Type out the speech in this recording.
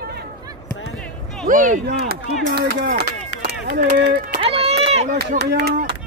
Oui. Ouais, bien, c'est bien les gars. Allez, Allez. On lâche rien.